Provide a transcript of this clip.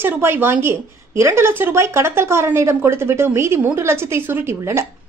ரூபாய் வாங்கி 2 லட்சம் ரூபாய் கடத்தல்காரனிடம் கொடுத்துவிட்டு மீதி 3 லட்சத்தை சுருட்டியுள்ளனர்.